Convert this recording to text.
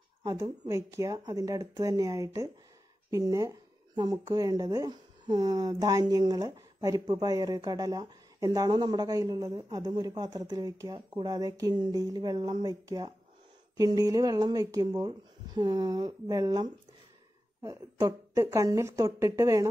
അതും വയ്ക്കുക അതിന്റെ അടുത്ത് തന്നെയായിട്ട്. പിന്നെ നമുക്ക് വേണ്ടത് ധാന്യങ്ങൾ, പരിപ്പ്, പയറ്, കടല, എന്താണോ നമ്മുടെ കയ്യിലുള്ളത് അതും ഒരു പാത്രത്തിൽ വയ്ക്കുക. കൂടാതെ കിണ്ടിയിൽ വെള്ളം വയ്ക്കുക. കിണ്ടിയിൽ വെള്ളം വയ്ക്കുമ്പോൾ വെള്ളം തൊട്ട് കണ്ണിൽ തൊട്ടിട്ട് വേണം.